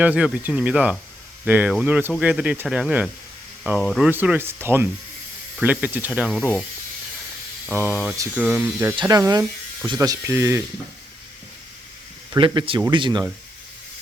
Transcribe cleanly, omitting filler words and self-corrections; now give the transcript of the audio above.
안녕하세요, 비튠입니다. 네, 오늘 소개해드릴 차량은 롤스로이스 던 블랙 배지 차량으로 지금 이제 차량은 보시다시피 블랙 배지 오리지널.